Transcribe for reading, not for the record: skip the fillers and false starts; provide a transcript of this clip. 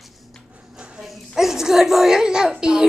It's good for you, so eat.